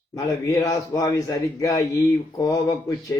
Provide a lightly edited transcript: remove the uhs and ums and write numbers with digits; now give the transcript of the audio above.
మన వీరాస్వామి సరిగ్గా ఈ కోవకు.